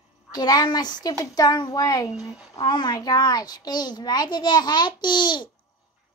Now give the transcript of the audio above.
Get out of my stupid darn way. Oh my gosh, jeez, why did it happen?